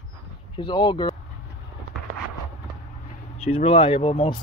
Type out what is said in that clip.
She's an old girl. She's reliable most